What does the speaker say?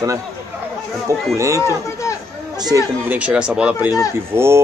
Né? Um pouco lento. Não sei como tem que chegar essa bola para ele no pivô.